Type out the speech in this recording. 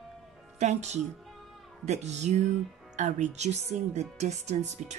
Thank you that you are reducing the distance between.